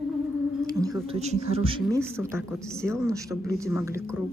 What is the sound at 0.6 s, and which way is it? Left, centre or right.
Speech, centre.